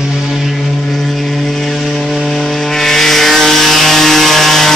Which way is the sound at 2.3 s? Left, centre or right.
Centre.